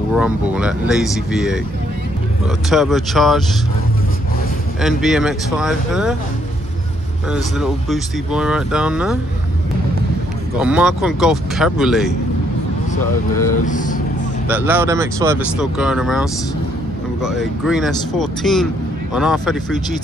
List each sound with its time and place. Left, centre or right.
0.1 s speech: centre
2.7 s speech: centre
4.8 s speech: centre
7.2 s speech: centre
10.6 s speech: centre
13.7 s speech: left
14.5 s speech: centre